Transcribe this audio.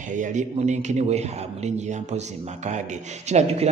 Eyali muninkini we amulinnyira mpozi maka ge. Kinajjukira.